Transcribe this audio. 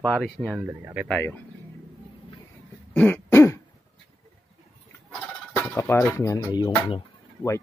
Pares niyan, dali, akit tayo. Ang kapares niyan ay yung ano, white.